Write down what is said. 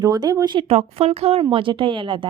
রোদে বসে টক ফল খাওয়ার মজাটাই আলাদা।